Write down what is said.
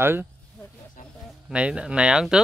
Ừ. Này này ấn trước.